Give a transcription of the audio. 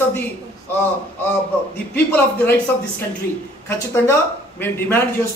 Of the people of the rights of this country. ఖచ్చితంగా మేము demand చేస్తున్నాం.